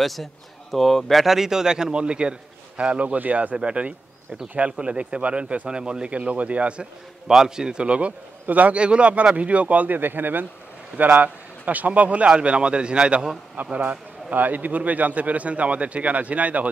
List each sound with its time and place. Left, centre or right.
0.0 s speech: centre
1.2 s a man's voice: centre; by 3.5 s right
3.5 s a man's voice: right
6.1 s a man's voice: right
7.2 s a man's voice: centre
14.3 s a man's voice: right